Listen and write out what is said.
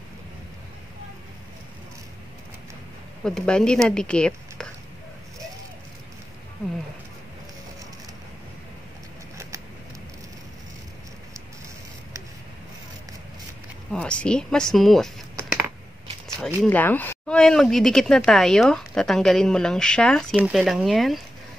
O, diba? Hindi nadikit. O, see? Mas smooth. So, yun lang. So, ngayon, magdidikit na tayo. Tatanggalin mo lang siya. Simple lang yan.